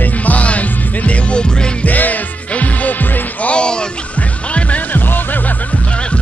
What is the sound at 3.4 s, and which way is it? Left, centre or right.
Music, left.